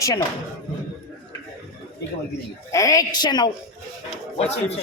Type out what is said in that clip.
109. 109.